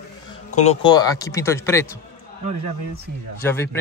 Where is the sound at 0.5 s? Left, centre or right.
Centre.